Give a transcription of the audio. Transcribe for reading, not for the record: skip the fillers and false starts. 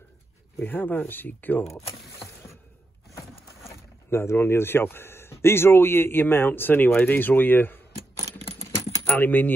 We have actually got, no, they're on the other shelf. These are all your mounts anyway. These are all your aluminium.